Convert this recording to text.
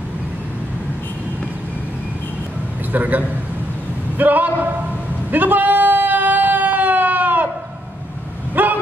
Istirahat. Istirahat di tempat.